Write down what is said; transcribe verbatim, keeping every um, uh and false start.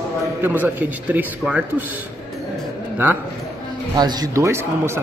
Temos aqui de três quartos, tá? As de dois, que eu vou mostrar.